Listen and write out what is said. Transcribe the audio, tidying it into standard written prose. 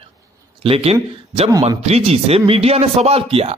लेकिन जब मंत्री जी से मीडिया ने सवाल किया।